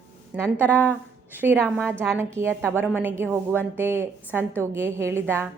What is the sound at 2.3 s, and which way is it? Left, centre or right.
A woman's voice, centre.